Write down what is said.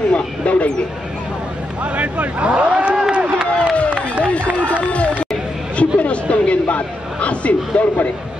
दौड़ेंगे। सुपर रुस्तम गेंदबाज आसिम दौड़ पड़े।